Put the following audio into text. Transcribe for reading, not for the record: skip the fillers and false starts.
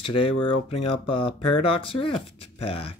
Today we're opening up a Paradox Rift pack.